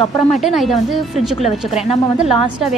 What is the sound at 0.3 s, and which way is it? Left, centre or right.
A woman's voice, centre.